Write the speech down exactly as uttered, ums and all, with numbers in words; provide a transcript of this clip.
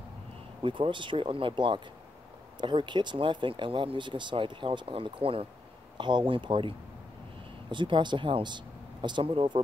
We crossed the street on my block. I heard kids laughing and loud music inside the house on the corner, a Halloween party. As we passed the house, I stumbled over.